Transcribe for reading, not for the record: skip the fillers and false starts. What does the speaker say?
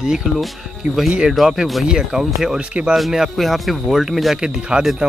देख लो कि वही एयरड्रॉप है, वही अकाउंट है। और इसके बाद मैं आपको यहाँ पे वॉल्ट में जाके दिखा देता।